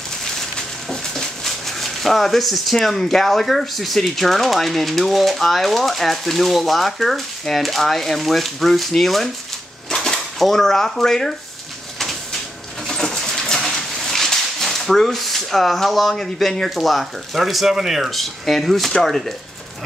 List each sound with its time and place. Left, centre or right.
0.6 s speech: centre
12.8 s pigeon: centre
13.7 s speech: centre